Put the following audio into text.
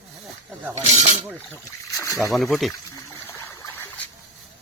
জাপানি পুঁটি।